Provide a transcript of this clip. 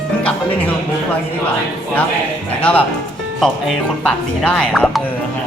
เพิ่งกลับมาเล่น Hero Move ว่างี้ดีกว่านะครับแต่ก็แบบตบไอ้คนปากดีได้อะครับเออ